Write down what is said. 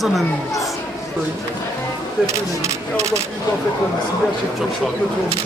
Da memnunuz. Defnedelim. Ya Allah büyük afet vermesin. Gerçekten çok kötü olmuş.